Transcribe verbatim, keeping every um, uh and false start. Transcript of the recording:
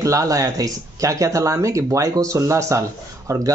Law लाया था। इस क्या क्या था लॉ में कि बॉय को सोलह साल और।